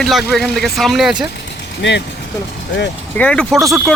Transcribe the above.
লাগবে এখান থেকে, সামনে আছে। নেট। চলো, এখানে একটু ফটোশ্যুট।